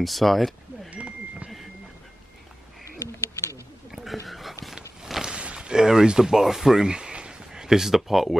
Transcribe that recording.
Inside. There is the bathroom. This is the part where